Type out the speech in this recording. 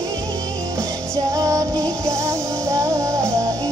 Jadikanlah.